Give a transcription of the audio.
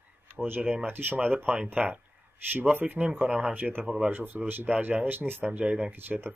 اوج قیمتیش اومده پایین تر. شیبا فکر نمی کنم همچین اتفاقی براش افتاده باشه، در جریانش نیستم جدیدن که چه.